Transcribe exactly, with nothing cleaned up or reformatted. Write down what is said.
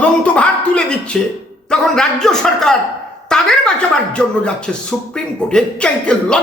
তদন্তভার তুলে দিচ্ছে, তখন রাজ্য সরকার তাদের বাঁচাবার জন্য যাচ্ছে সুপ্রিম কোর্টে। এর চাইতে।